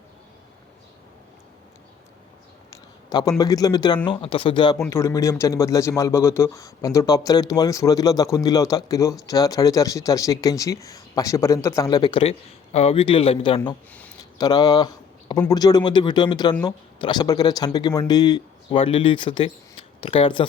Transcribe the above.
तर आपण बघितलं मित्रांनो, आता सध्या आपण थोडे मीडियमचे आणि बदलाचे माल बघतो, पण तो टॉपचा रेट तुम्हाला मी सुरुवातीला दाखवून दिला होता की तो 450, 481, 500पर्यंत चांगल्या प्रकारे विकलेला आहे मित्रांनो. तर आपण पुढच्या व्हिडिओमध्ये भेटूया मित्रांनो. तर अशा प्रकारे छानपैकी मंडी वाढलेली दिसते. तर काही अडचण.